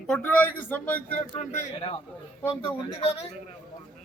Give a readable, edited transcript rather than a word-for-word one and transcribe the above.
బొడ్రాయికి సంబంధించినటువంటి కొంత ఉంది కానీ.